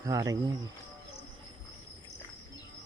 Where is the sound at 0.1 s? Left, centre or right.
Centre.